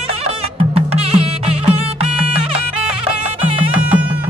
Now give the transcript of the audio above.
(no speech)